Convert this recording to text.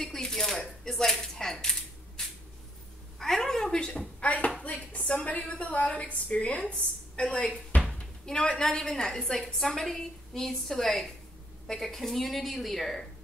Deal with is like 10. I don't know who should, I like somebody with a lot of experience and like, you know what, not even that. It's like somebody needs to like a community leader.